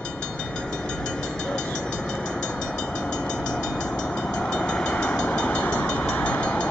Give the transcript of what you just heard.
Yes.